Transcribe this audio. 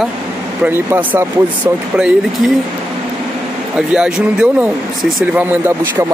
Pra mim passar a posição aqui pra ele que a viagem não deu não. Não sei se ele vai mandar buscar.